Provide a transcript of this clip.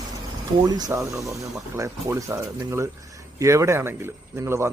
പൊളി സാധനം എന്ന് പറഞ്ഞാൽ മക്കളെ പൊളി സാധനം. നിങ്ങൾ എവിടെയാണെങ്കിലും നിങ്ങൾ.